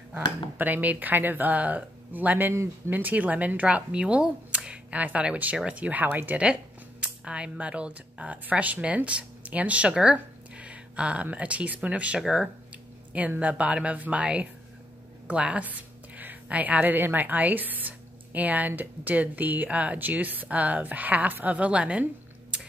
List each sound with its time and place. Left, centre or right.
0.1 s a woman's voice: right
6.4 s speech: centre
12.2 s speech: centre
13.4 s a woman's voice: right